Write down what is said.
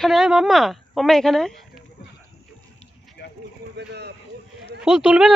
এখানে আয় মাম্মা, মাম্মা এখানে আয়। ফুল তুলবে না।